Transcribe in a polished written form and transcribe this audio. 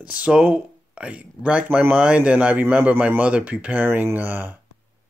So I racked my mind and I remember my mother preparing.